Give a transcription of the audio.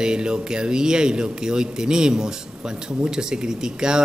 De lo que había y lo que hoy tenemos. Cuanto mucho se criticaba.